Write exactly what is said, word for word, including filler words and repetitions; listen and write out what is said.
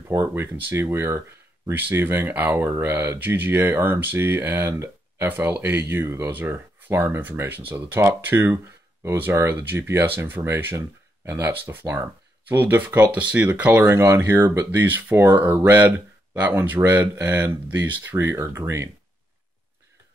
Report, we can see we are receiving our uh, G G A, R M C, and F L A U. Those are FLARM information. So the top two, those are the G P S information, and that's the FLARM. It's a little difficult to see the coloring on here, but these four are red, that one's red, and these three are green.